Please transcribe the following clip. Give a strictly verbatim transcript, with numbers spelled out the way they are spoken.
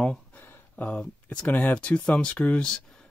Uh, it's gonna have two thumb screws.